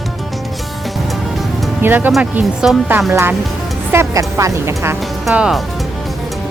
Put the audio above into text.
นี่เราก็มากินส้มตำร้านแซ่บกัดฟันอีกนะคะ ก็